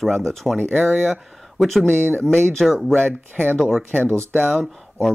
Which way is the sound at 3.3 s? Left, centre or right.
Right.